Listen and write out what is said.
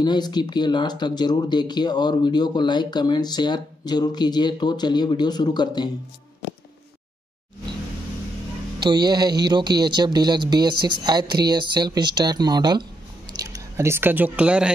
बिना स्किप किए लास्ट तक जरूर देखिए और वीडियो को like comment share जरूर कीजिए। तो चलिए वीडियो शुरू करते हैं। तो ये है हीरो की HF Deluxe BS6 i3S self start model और इसका जो कलर है।